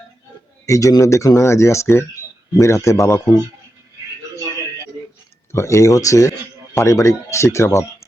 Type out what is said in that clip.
এই জন্য দেখুন না যে আজকে মেয়ের হাতে বাবা খুন। তো এই হচ্ছে পারিবারিক শিক্ষার অভাব।